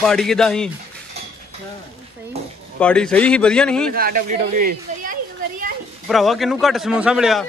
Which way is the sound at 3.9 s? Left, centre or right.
Right.